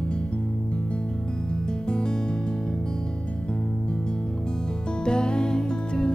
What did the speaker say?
Back through.